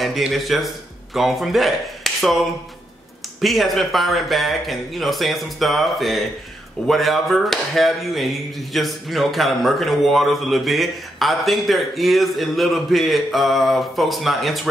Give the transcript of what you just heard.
And then it's just gone from that. So P has been firing back and, you know, saying some stuff and whatever have you, and he just, you know, kind of murking the waters a little bit. I think there is a little bit of folks not interested.